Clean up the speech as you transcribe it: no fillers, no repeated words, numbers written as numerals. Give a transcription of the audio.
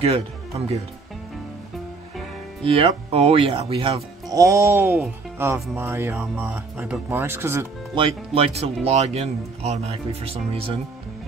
Good. I'm good. Yep. Oh yeah, we have all of my bookmarks because it like to log in automatically for some reason.